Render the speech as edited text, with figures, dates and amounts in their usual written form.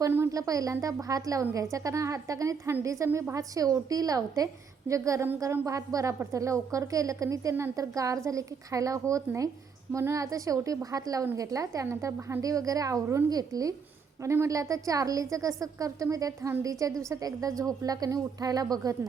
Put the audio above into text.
पण म्हटलं पहिल्यांदा भात लावून घ्यायचा, कारण आता का नाही थंडीचं मी भात शेवटी लावते, म्हणजे गरम गरम भात बरा पडतो. लवकर केलं की नाही ते नंतर गार झाले की खायला होत नाही, म्हणून आता शेवटी भात लावून घेतला. त्यानंतर भांडी वगैरे आवरून घेतली आणि म्हटलं आता चार्लीचं कसं करतो माहिती आहे, थंडीच्या दिवसात एकदा झोपला की नाही उठायला बघत नाही.